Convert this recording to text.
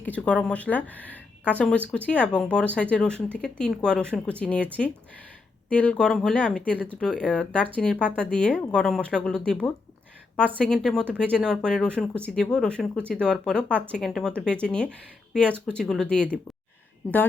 কিছু গরম মশলা, কাঁচামরিচ কুচি এবং বড় সাইজের রসুন থেকে 3 কোয়া রসুন কুচি নিয়েছি। তেল গরম হলে আমি তেলে দুটো দারচিনির পাতা দিয়ে গরম মশলাগুলো দেব। 5 সেকেন্ডের মতো ভেজে নেওয়ার পরে রসুন কুচি দেব। রসুন কুচি দেওয়ার পরেও 5 সেকেন্ডের মতো ভেজে নিয়ে পেঁয়াজ কুচিগুলো দিয়ে দেব। 10